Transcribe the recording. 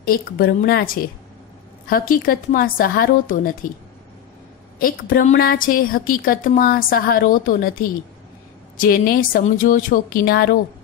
એક ભ્રમણા છે, હકીકતમાં સહારો તો નથી. એક ભ્રમણા છે, હકીકતમાં સહારો તો નથી. જેને સમજો છો કિનારો.